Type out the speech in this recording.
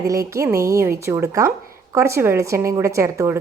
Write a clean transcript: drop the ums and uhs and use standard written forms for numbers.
ഇതിലേക്ക് നെയ്യ് ഒഴിച്ചു കൊടുക്കാം. കുറച്ച് വെളിച്ചെണ്ണയും കൂടെ ചേർത്ത് കൊടുക്കാം.